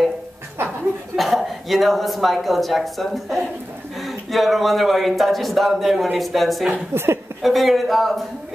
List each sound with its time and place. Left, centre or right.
1.1 s speech: centre
6.9 s a woman's voice: right
7.4 s speech: centre